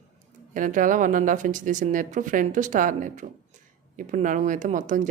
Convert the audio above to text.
వెనకాల 1.5 ఇంచ్ తీసిన net, front star net. ఇప్పుడు నడుము అయితే మొత్తం.